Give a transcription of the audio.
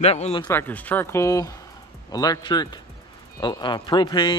That one looks like it's charcoal, electric, propane.